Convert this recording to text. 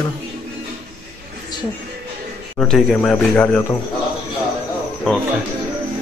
अच्छा। चलो ठीक है, मैं अभी घर जाता हूँ। ओके।